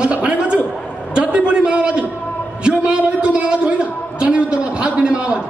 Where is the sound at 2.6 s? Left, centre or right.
Centre.